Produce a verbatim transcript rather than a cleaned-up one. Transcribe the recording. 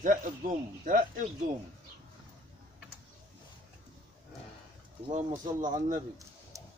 تق الضم تق الضم. اللهم صل على النبي.